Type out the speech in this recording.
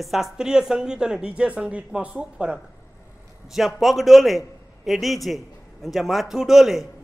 શાસ્ત્રીય સંગીત અને ડીજે સંગીતમાં શું ફરક? જ્યાં પગ ડોલે એ ડીજે અને જ્યાં માથું ડોલે.